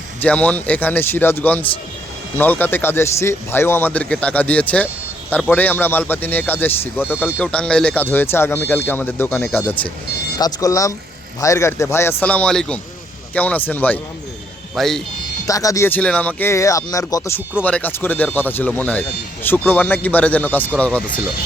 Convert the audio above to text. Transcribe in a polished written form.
যেমন এখানে সিরাজগঞ্জ নলকাতে কাজ এসেছি, ভাইও আমাদেরকে টাকা দিয়েছে, তারপরেই আমরা মালপাতি নিয়ে কাজ এসেছি। গতকালকেও টাঙ্গাইলে কাজ হয়েছে, আগামীকালকে আমাদের দোকানে কাজ আছে। কাজ করলাম ভাইয়ের গাড়িতে। ভাই আসসালামু আলাইকুম, কেমন আছেন ভাই? ভাই টাকা দিয়েছিলেন আমাকে, আপনার গত শুক্রবারে কাজ করে দেওয়ার কথা ছিল মনে হয়, শুক্রবার না কি বারে যেন কাজ করার কথা ছিল।